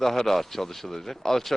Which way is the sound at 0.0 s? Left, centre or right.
Centre.